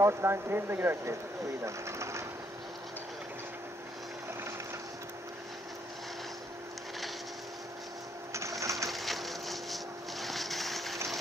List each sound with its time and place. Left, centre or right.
0.0 s speech: right
1.6 s speech: right
8.3 s sewing machine: right
8.9 s a sound: centre